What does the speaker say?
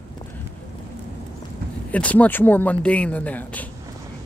It's much more mundane than that.